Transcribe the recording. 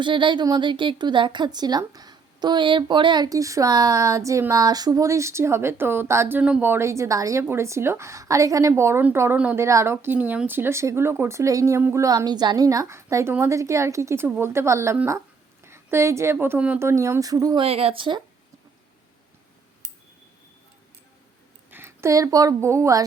সেটাই তোমাদেরকে একটু দেখাচ্ছিলাম। তো এরপরে আর কি যে মা শুভদৃষ্টি হবে, তো তার জন্য বর এই যে দাঁড়িয়ে পড়েছিল। আর এখানে বরণ টরণ ওদের আরও কী নিয়ম ছিল সেগুলো করছিল। এই নিয়মগুলো আমি জানি না, তাই তোমাদেরকে আর কি কিছু বলতে পারলাম না। তো এই যে প্রথমত নিয়ম শুরু হয়ে গেছে। তো এরপর বউ।